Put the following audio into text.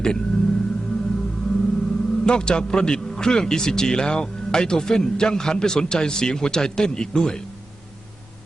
เด่น นอกจากประดิษฐ์เครื่อง ECG แล้ว ไอโทเฟนยังหันไปสนใจเสียงหัวใจเต้นอีกด้วย